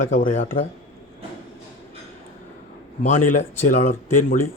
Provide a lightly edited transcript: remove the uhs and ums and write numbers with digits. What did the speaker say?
விளக்க உரையாற்ற மாநில செயலாளர் தேன்மொழி.